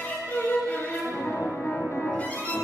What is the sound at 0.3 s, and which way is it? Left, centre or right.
Music, left.